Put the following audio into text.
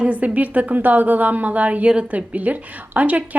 Bir takım dalgalanmalar yaratabilir. Ancak